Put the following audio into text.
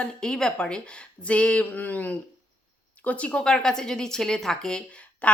এই ব্যাপারে যে কচি খোকার কাছে যদি ছেলে থাকে।